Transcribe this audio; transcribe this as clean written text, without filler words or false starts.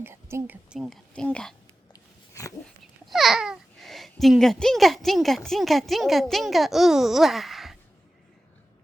띵가 띵가 띵가. 띵가 띵가 띵가 띵가 띵가 띵가 우와.